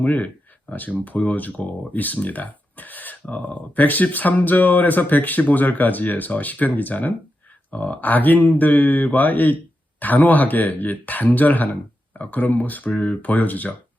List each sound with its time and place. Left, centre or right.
0.0 s speech: left